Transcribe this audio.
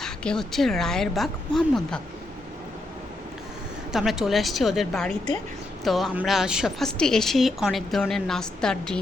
থাকে হচ্ছে রায়েরবাগ মোহাম্মদবাগ। তো আমরা চলে আসছি ওদের বাড়িতে। তো আমরা ফার্স্টে এসেই অনেক ধরনের নাস্তা, ড্রিঙ্ক।